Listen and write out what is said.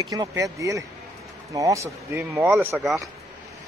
Aqui no pé dele. Nossa, demola essa garra.